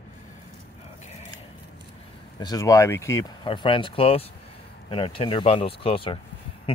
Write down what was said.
Okay. This is why we keep our friends close and our tinder bundles closer.